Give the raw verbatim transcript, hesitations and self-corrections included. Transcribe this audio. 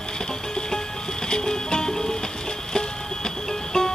(no speech)